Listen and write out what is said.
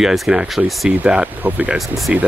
You guys can actually see that. Hopefully you guys can see that.